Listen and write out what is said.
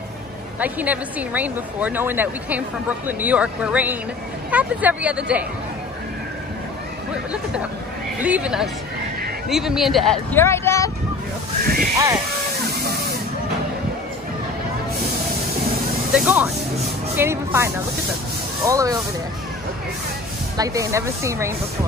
Like he never seen rain before, knowing that we came from Brooklyn, New York, where rain happens every other day. Look at them, leaving us, leaving me and Dad. You all right, Dad? Yeah. All right. They're gone. Can't even find them. Look at them, all the way over there. Like they ain't never seen rain before.